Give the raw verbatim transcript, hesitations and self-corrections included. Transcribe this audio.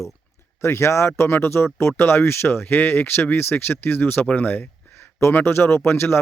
तर ह्या टोमॅटोचं टोटल आयुष्य हे एकशे वीस एकशे तीस दिवसापर्यंत आहे. टोमॅटोच्या रोपांची लाग.